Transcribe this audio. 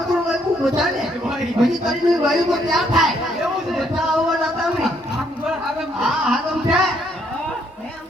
આપ્યું બધાને. હજી તારી વાયુ તો ત્યાં થાય. એવું છે? બધા આવવાના હતા અમે. આમ આગમ. હા, આગમ છે. એમ.